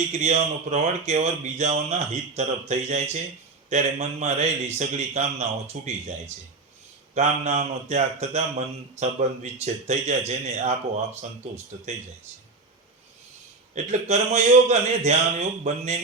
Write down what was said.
ક્રિયાઓનો પ્રવાહ કેવળ બીજાઓના હિત તરફ થઈ જાય છે, ત્યારે મનમાં રહેલી સઘળી કામનાઓ છૂટી જાય છે. કામનાઓનો ત્યાગ થતાં મન સંબંધ વિચ્છેદ થઈ જાય છે અને આપોઆપ સંતુષ્ટ થઈ જાય છે. એટલે કર્મયોગ અને ધ્યાન યોગ બંનેની.